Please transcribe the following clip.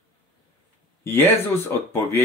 Jezus odpowiedział.